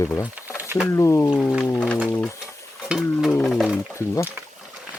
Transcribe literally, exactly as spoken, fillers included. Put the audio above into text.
뭐야? 슬루 슬루이트인가?